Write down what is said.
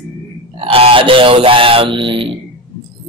Đều là.